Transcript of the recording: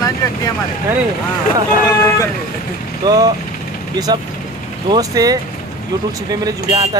हमारे। नहीं, तो ये सब दोस्त है, यूट्यूब से मेरे जुड़े आता।